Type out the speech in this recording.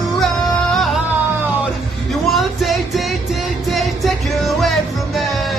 Road. You wanna take, take, take, take, take it away from me.